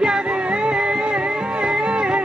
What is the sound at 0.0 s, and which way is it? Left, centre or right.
Music, right.